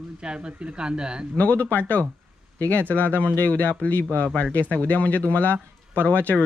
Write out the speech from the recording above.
4-5 kilo कांदा. नको, तू पाठव. ठीक आहे, चला आता म्हणजे उद्या आपली पार्टी असणार. उद्या म्हणजे तुम्हाला परवाच्या.